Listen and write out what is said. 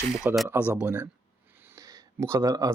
Bu kadar az abone. Bu kadar az.